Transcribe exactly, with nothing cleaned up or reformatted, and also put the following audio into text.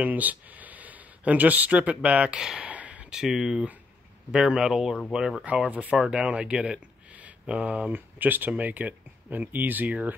And just strip it back to bare metal or whatever, however far down I get it, um, just to make it an easier.